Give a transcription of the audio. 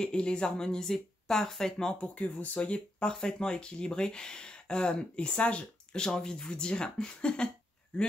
Et les harmoniser parfaitement pour que vous soyez parfaitement équilibré et sage, j'ai envie de vous dire. Le